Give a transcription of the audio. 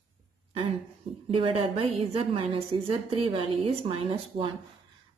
And divided by z minus z3 value is minus 1.